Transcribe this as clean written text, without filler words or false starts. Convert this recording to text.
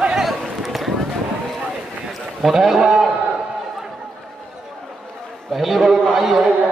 पुनः एक बार पहली बढ़त आई है।